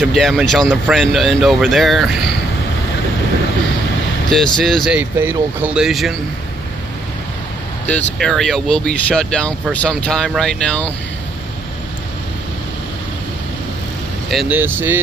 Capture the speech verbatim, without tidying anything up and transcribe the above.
Of damage on the front end over there. This is a fatal collision. This area will be shut down for some time right now. And this is